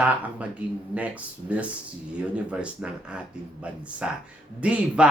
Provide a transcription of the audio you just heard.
Ang maging next Miss Universe ng ating bansa. Diba?